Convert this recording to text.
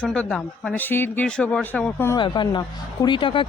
প্রচণ্ড দাম, মানে শীত গ্রীষ্ম বর্ষা ওর কোনো ব্যাপার না। 20 টাকা।